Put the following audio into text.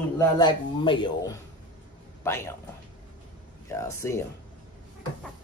Lilac mayo. Bam. Y'all see him.